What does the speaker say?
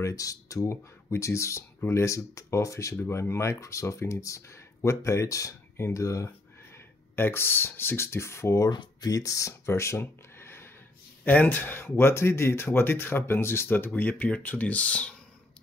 H2, which is released officially by Microsoft in its webpage in the x64 bits version. And what it happens is that we appear to this.